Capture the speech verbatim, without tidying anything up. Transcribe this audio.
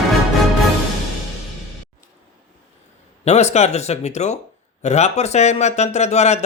નમસ્કાર દર્શક મિત્રો, રાપર શહેરમાં તંત્ર દ્વારા.